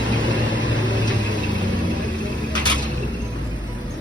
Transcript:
(no speech)